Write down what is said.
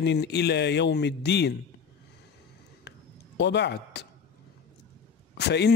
إلى يوم الدين. وبعد، فإن